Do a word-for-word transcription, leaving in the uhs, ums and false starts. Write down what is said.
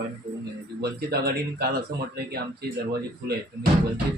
करून घेण्याची. वंचित आघाडीने काल असं म्हटलंय की आमचे दरवाजे खुले आहेत, तुम्ही वंचित.